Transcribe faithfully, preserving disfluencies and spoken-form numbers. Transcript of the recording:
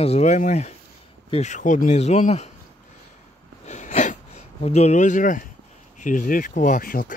Называемая пешеходная зона вдоль озера через речку Вахчалка.